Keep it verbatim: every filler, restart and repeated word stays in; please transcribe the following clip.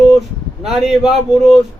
নারী বা পুরুষ।